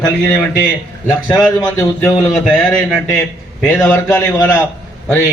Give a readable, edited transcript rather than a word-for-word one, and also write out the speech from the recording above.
కలిగినవంటే లక్షలాది మంది ఉద్యోగులుగా తయారైనంటే పేద వర్గాలు ఇవాళ మరి.